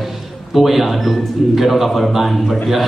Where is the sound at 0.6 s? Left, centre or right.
Centre.